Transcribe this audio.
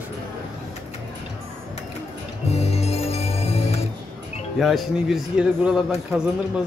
Ya şimdi birisi gelir buralardan kazanır mı?